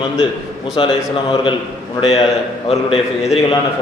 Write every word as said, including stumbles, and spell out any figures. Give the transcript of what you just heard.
வந்து மூசா அலைஹிஸ்ஸலாம் அவர்கள் உன்னுடைய அவர்களுடைய எதிரிகளான.